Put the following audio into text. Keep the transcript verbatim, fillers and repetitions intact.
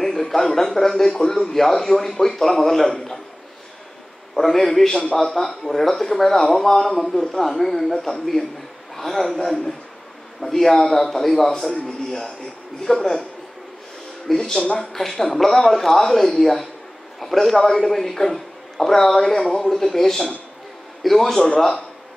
இருக்கா, உடன் பிறந்தே கொல்லும் வியாதியோனி போய் தொலை முதல்ல அப்படின்ட்டான். உடனே விபீஷணன் பார்த்தான், ஒரு இடத்துக்கு மேல அவமானம் வந்து ஒருத்தன் அண்ணன் என்ன தம்பி என்ன யாரா இருந்தா என்ன, மதியாதா தலைவாசல் மிதியாதே, மிதிக்கப்படாது. மிதிச்சோம்னா கஷ்டம், நம்மளதான் அவளுக்கு ஆகலை இல்லையா, அப்புறம் எதுக்கு அவகிட்ட போய் நிற்கணும், அப்புறம் அவகிட்ட என் முகம் கொடுத்து பேசணும். இதுவும் சொல்றா.